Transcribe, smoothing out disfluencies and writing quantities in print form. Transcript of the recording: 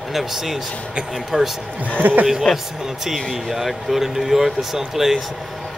I never seen some in person. I always watched it on TV. I go to New York or someplace.